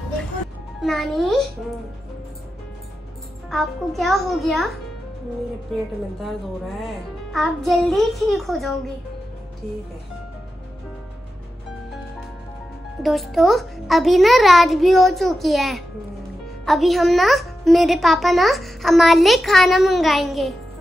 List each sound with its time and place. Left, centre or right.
0.7 s a child's voice: centre
3.4 s a child's voice: centre
5.7 s a child's voice: centre
7.3 s a child's voice: centre
13.0 s a child's voice: centre